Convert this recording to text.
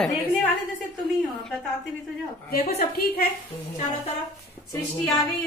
देखने वाले जैसे तुम ही हो, बताते भी तो जाओ। देखो सब ठीक है, चारों तरफ सृष्टि आ गई।